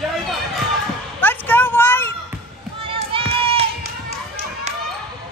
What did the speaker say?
Let's go, White!